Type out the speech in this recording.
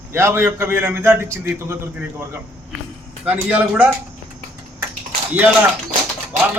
51,000 majority ఇచ్చింది తుంగతుర్తి నియోజకవర్గం. కానీ ఇవాళ కూడా.